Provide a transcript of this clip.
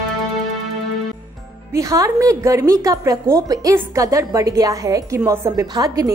बिहार में गर्मी का प्रकोप इस कदर बढ़ गया है कि मौसम विभाग ने